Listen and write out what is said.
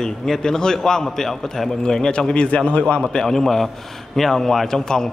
Nghe tiếng nó hơi oang một tẹo, có thể mọi người nghe trong cái video nó hơi oang một tẹo, nhưng mà nghe ở ngoài trong phòng.